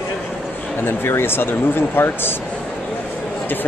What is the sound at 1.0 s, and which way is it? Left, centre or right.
Speech, left.